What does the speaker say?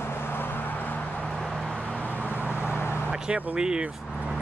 I can't believe